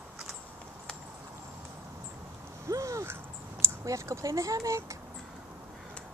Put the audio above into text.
We have to go play in the hammock.